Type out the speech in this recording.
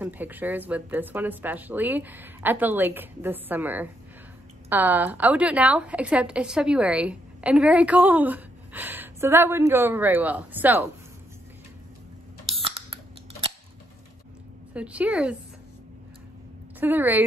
Some pictures with this one especially at the lake this summer. I would do it now, except it's February and very cold. So that wouldn't go over very well. So cheers to the rain.